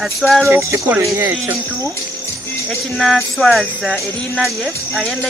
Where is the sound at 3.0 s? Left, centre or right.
Centre.